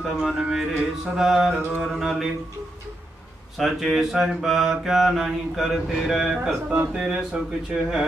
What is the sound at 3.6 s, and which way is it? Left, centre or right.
Mantra, centre.